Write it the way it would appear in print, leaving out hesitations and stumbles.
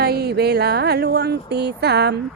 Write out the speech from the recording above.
เวลาล่วงตี 3